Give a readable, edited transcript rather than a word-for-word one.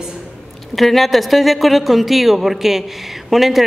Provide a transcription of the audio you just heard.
Renata, estoy de acuerdo contigo porque un entrenador